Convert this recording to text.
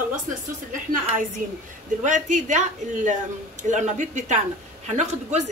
خلصنا الصوص اللي إحنا عايزينه. دلوقتي ده القرنبيط بتاعنا، هناخد جزء.